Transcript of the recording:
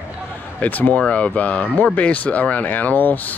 It's more of more based around animals.